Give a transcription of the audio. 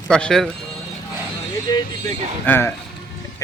পাশের। হ্যাঁ।